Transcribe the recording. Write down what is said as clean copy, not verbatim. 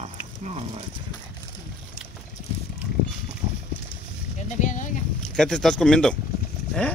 No, no. ¿Dónde viene, oiga? ¿Qué te estás comiendo? ¿Eh?